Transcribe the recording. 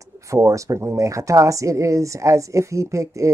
For sprinkling Mei Chatas, it is as if he picked